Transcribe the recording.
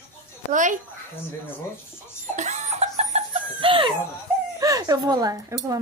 Oi? Quer ver meu rosto? Eu vou lá.